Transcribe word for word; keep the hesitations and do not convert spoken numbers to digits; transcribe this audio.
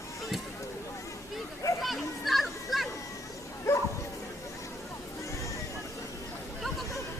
Slalom, slalom, slalom. Go, go, go.